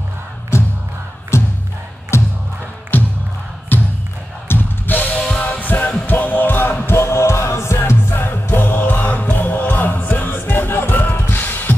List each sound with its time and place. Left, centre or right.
1.3 s music: left
2.9 s a sound: left
5.3 s music: left
6.9 s music: left